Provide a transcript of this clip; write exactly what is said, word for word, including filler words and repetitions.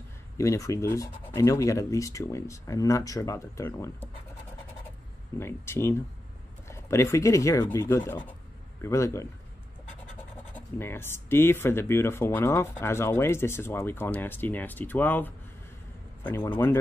Even if we lose. I know we got at least two wins. I'm not sure about the third one. nineteen. But if we get it here, it would be good, though. It'd be really good. Nasty for the beautiful one-off. As always, this is why we call Nasty Nasty twelve. If anyone wonders.